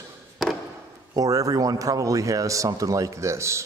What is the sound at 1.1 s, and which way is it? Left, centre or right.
Speech, right.